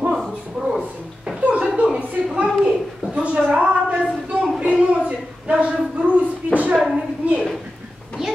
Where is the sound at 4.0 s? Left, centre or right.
Centre.